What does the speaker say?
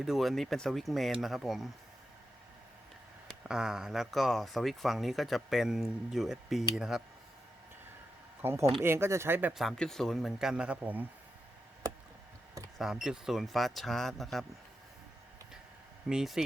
ดูอันนี้เป็นสวิตช์ main นะครับผม แล้วก็สวิตช์ฝั่งนี้ก็จะเป็น USB นะครับ ของผมเองก็จะใช้แบบ 3.0 เหมือนกันนะครับผม 3.0 Fast Charge นะครับ มี